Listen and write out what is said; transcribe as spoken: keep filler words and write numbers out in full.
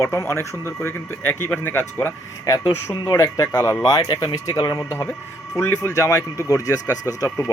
Bottom অনেক সুন্দর করে কিন্তু একই প্যাটার্নে কাজ করা। এত সুন্দর একটা কালার, লাইট একটা মিষ্টি কালারের মধ্যে হবে। ফুললি ফুল জামায় কিন্তু গর্জিয়াস কাজ করা টপ টু।